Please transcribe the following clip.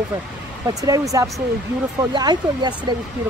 But today was absolutely beautiful. Yeah, I thought yesterday was beautiful.